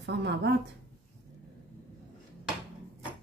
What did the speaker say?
مع بعض.